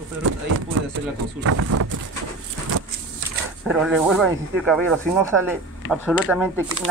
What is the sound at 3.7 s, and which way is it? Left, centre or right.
Speech, centre.